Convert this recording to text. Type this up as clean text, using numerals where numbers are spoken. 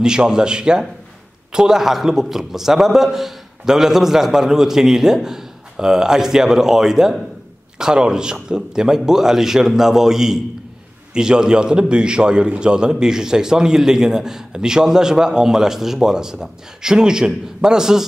Nishonlashga to'la haqli bo'lib turibmiz. Sababi davlatimiz rahbarining o'tgan yili oktyabr oyida qarori chiqdi. Demak, bu Alisher Navoiy ijodiyotini, buyuk shoir ijodini 580 yilligini nishonlash va ommalashtirish borasida. Shuning uchun mana siz.